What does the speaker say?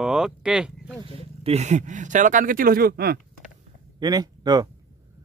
Oke. Di selokan kecil, bosku. Ini, loh.